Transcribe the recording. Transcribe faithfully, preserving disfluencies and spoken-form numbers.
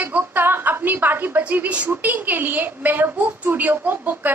गुप्ता अपनी बाकी बची हुई शूटिंग के लिए महबूब स्टूडियो को बुक कर।